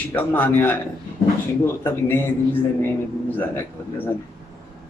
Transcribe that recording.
Ama hani ya, şimdi bu tabii ne yediğimizle ne yemediğimizle alakalı. Biraz hani.